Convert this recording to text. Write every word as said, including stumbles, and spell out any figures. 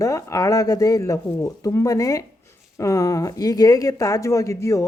ಹಾಳಾಗೋದೇ ಇಲ್ಲ ಹೂವು. ತುಂಬಾ ಈಗ ಹೇಗೆ ತಾಜವಾಗಿದೆಯೋ.